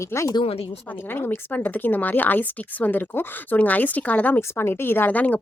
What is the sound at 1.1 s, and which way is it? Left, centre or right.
A woman's voice, left.